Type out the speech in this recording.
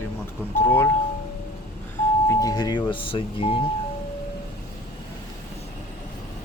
Клімат-контроль, підігріви сидінь.